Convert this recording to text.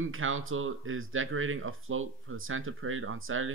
Council is decorating a float for the Santa Parade on Saturday,